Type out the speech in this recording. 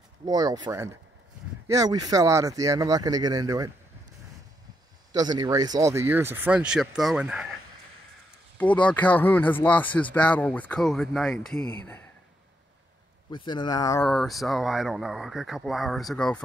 Loyal friend. Yeah, we fell out at the end. I'm not going to get into it. Doesn't erase all the years of friendship, though, and Bulldog Calhoun has lost his battle with COVID-19. Within an hour or so, I don't know, a couple hours ago.